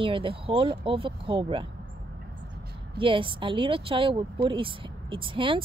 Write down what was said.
Near the hole of a cobra. Yes, a little child would put its hands.